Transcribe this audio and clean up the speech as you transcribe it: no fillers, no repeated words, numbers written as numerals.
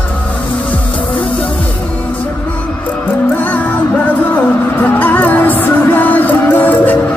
만 봐도 다 알 수가 있는.